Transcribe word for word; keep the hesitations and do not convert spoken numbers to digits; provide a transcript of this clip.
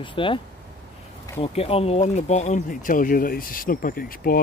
Just there. Okay, on along the bottom it tells you that it's a Snugpak Explorer.